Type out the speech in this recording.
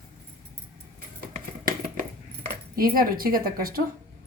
ಈಗ ರುಚಿಗೆ ತಕ್ಕಷ್ಟು.